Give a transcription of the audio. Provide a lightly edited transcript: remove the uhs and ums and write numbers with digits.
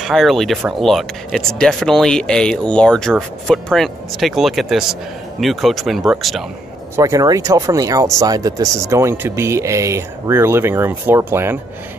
Entirely different look. It's definitely a larger footprint. Let's take a look at this new Coachmen Brookstone. So I can already tell from the outside that this is going to be a rear living room floor plan.